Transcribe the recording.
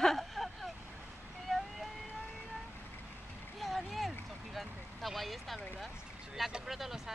Mira, mira, mira, mira. Mira, Daniel. Son gigantes. Está guay esta, ¿verdad? La compro todos los